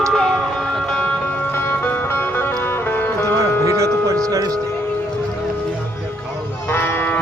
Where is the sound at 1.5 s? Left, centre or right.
Left.